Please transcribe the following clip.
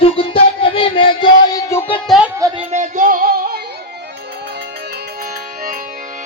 જુગતે કરીને જોઈ, જુગતે કરીને જોઈ.